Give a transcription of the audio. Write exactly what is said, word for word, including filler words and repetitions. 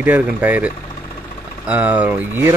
இருக்கும் டயரு. ஈரம்.